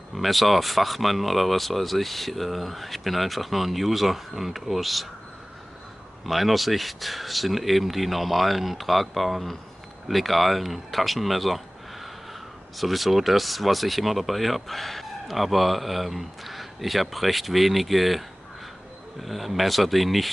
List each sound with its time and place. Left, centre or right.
0.1 s speech: centre
6.2 s speech: centre
19.2 s speech: centre